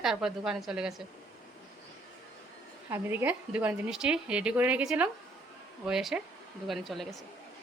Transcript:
তারপর দোকানে চলে গেছে। আমি এদিকে দোকানের জিনিসটি রেডি করে রেখেছিলাম, ও এসে দোকানে চলে গেছে।